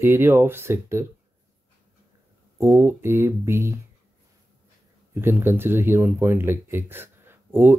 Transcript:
Area of sector OAB, you can consider here one point like X. OAB.